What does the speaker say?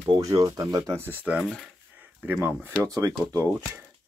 Použil tenhle ten systém, kdy mám filcový kotouč.